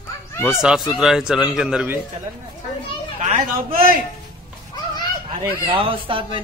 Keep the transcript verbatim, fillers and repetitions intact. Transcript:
बहुत साफ सुथरा है चलन के अंदर भी। चलन में अच्छा है। कहाँ है दाऊद भाई? अरे इधर आओ उस्ताद भाई।